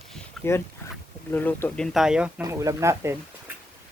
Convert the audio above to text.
Yun, magluluto din tayo ng ulam natin.